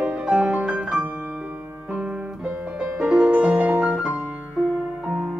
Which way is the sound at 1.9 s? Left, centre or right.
Right.